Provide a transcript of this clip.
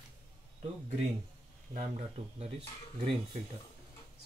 to green, lambda 2, that is green filter.